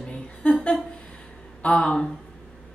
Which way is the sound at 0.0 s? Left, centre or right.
Centre.